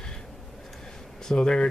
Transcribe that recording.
So there.